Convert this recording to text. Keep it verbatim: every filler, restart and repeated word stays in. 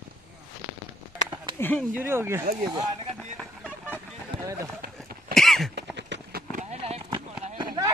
Injury हो गया। लग गया।